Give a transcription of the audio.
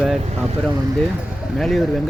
அப்புறம் வந்து மேலையூர்.